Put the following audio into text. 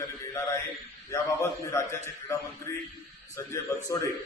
मिळणार आहे. याबाबत मी राज्याचे क्रीडा मंत्री संजय बनसोडे.